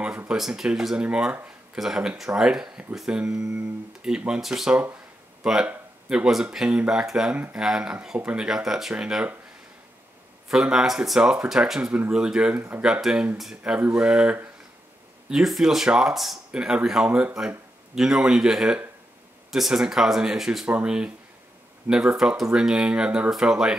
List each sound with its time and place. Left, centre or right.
0.3 s speech: centre
8.5 s speech: centre
10.5 s speech: centre
12.5 s speech: right
12.8 s speech: centre